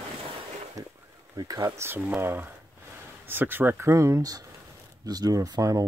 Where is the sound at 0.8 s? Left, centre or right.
Right.